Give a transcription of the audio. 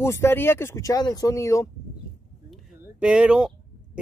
Gustaría que escucharan el sonido, pero